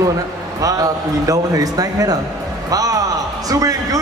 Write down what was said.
Luôn á. Nhìn đâu cũng thấy snack hết à. Và Soobin cứ.